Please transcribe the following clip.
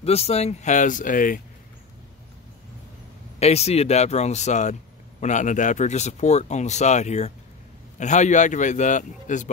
This thing has a AC adapter on the side. Well, not an adapter, just a port on the side here. And how you activate that is